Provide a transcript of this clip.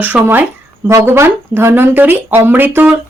সময় ভগবান ধন্বন্তরী অমৃত।